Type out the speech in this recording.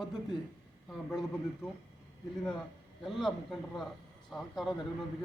ಪದ್ಧತಿ ಬೆಳೆದು ಬಂದಿತ್ತು. ಇಲ್ಲಿನ ಎಲ್ಲ ಮುಖಂಡರ ಸಹಕಾರ ನೆರವಿನೊಂದಿಗೆ.